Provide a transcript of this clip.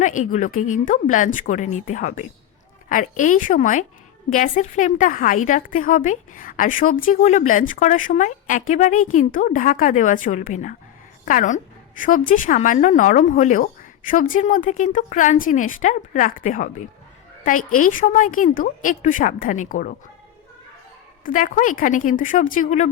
এগুলোকে কিন্তু ব্লাঞ্চ করে নিতে হবে। আর এই সময় গ্যাসের ফ্লেমটা হাই রাখতে হবে। আর সবজিগুলো ব্লাঞ্চ করার সময় একেবারেই কিন্তু ঢাকা দেওয়া চলবে না, কারণ সবজি সামান্য নরম হলেও সবজির মধ্যে কিন্তু ক্রাঞ্চিনেসটা রাখতে হবে। তাই এই সময় কিন্তু একটু সাবধানে করো। তো দেখো, এখানে কিন্তু সবজিগুলো